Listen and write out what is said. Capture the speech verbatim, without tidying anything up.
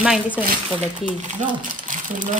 Mine, this one is for the kids. No.